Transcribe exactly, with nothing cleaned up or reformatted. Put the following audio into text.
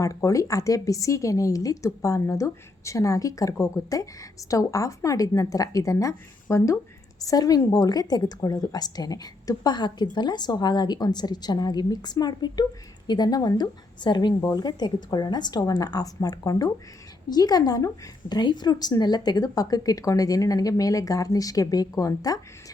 ಮಾಡ್ಕೊಳ್ಳಿ. ಅದೇ ಬಿಸಿಗೆನೆ ಇಲ್ಲಿ ತುಪ್ಪ ಅನ್ನೋದು ಚೆನ್ನಾಗಿ ಕರ್ಗೋಗುತ್ತೆ. ಸ್ಟವ್ ಆಫ್ ಮಾಡಿದ ನಂತರ ಇದನ್ನು ಒಂದು ಸರ್ವಿಂಗ್ ಬೌಲ್ಗೆ ತೆಗೆದುಕೊಳ್ಳೋದು ಅಷ್ಟೇ. ತುಪ್ಪ ಹಾಕಿದ್ವಲ್ಲ, ಸೊ ಹಾಗಾಗಿ ಒಂದ್ಸರಿ ಚೆನ್ನಾಗಿ ಮಿಕ್ಸ್ ಮಾಡಿಬಿಟ್ಟು ಇದನ್ನು ಒಂದು ಸರ್ವಿಂಗ್ ಬೌಲ್ಗೆ ತೆಗೆದುಕೊಳ್ಳೋಣ. ಸ್ಟವನ್ನು ಆಫ್ ಮಾಡಿಕೊಂಡು ಈಗ ನಾನು ಡ್ರೈ ಫ್ರೂಟ್ಸ್ನೆಲ್ಲ ತೆಗೆದು ಪಕ್ಕಕ್ಕೆ ಇಟ್ಕೊಂಡಿದ್ದೀನಿ, ನನಗೆ ಮೇಲೆ ಗಾರ್ನಿಷ್ಗೆ ಬೇಕು ಅಂತ.